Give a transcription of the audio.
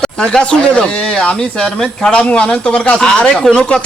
হ্যাঁ, গাছ উল্টে দাও। আমি চেয়ারম্যান খাড়ামু আনেন তোমার কাছে। আরে কোনো কথা।